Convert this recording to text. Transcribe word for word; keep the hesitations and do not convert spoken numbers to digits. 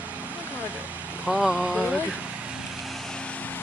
Oh my god. Pog.